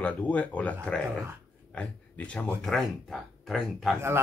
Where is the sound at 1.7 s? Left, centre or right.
Centre.